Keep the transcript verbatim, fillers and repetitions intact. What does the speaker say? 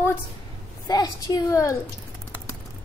Festival.